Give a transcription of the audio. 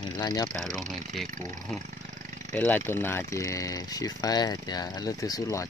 Là nhớ phải rong thì cú cái lại tuần nào thì xí phai thì lúc thứ số lọ.